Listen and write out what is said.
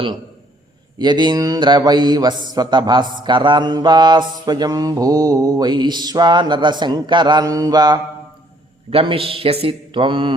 యదీంద్ర వైవస్వత భాస్కరాన్ వా స్వయంభూ వైశ్వానర శంకరాన్ వా గమిష్యసి త్వం.